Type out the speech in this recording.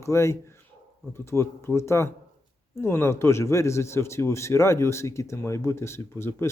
Клей. Отут от плита. Ну, вона теж вирізається в ці всі радіуси, які там мають бути, я собі позаписую.